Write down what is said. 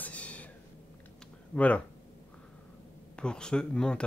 Voilà pour ce montage.